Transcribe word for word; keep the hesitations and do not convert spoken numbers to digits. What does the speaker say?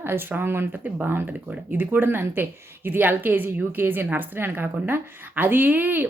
అది స్ట్రాంగ్ ఉంటుంది, బాగుంటుంది కూడా. ఇది కూడా అంతే. ఇది LKG, UKG, nursery అని కాకుండా అది.